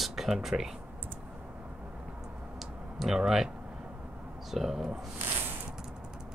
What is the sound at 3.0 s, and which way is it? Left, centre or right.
Speech, centre.